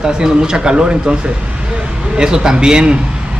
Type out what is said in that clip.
Está haciendo mucha calor, entonces eso también.